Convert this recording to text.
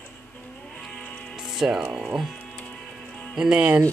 So, and then